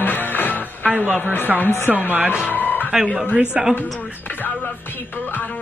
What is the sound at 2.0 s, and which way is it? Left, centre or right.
Speech, right.